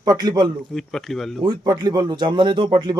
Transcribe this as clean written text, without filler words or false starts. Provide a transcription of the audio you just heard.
Patli pallu. With Patli pallu. With Patli pallu, জামদানিতেও Patli.